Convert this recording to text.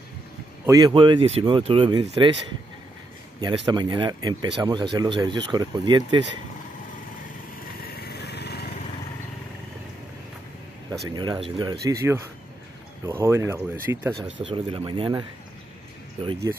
Hoy es jueves 19 de octubre de 2023. Ya en esta mañana empezamos a hacer los ejercicios correspondientes. Las señoras haciendo ejercicio, los jóvenes, las jovencitas a estas horas de la mañana de hoy.